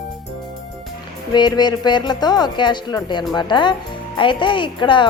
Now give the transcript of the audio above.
వేరు వేరు పేర్లతో క్యాస్ట్లు ఉంటాయి అన్నమాట. అయితే ఇక్కడ.